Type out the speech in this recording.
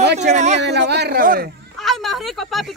Noche venía de la barra, ve. Ay, más rico, papi.